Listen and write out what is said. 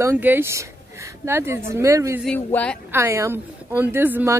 Luggage. That is the main reason why I am on this.